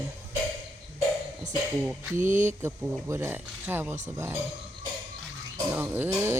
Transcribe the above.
ว่าสิปลูกพริกก็ปลูกบ่ได้ ข้าบ่สบาย น้องเอ้